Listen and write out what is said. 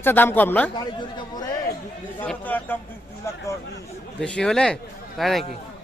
আচ্ছা, দাম কম না? বেশি হলে তাই নাকি?